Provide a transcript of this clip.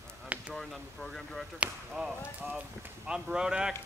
I'm Jordan, I'm the program director. I'm Brodak.